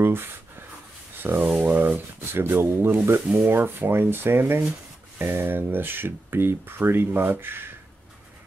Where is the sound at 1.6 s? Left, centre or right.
Right.